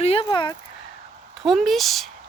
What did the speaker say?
Buraya bak. Tombiş.